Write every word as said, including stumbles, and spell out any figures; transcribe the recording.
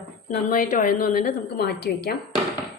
നന്നായിട്ട് വഴന്നു വന്നിട്ട് നമുക്ക് മാറ്റി വയ്ക്കാം.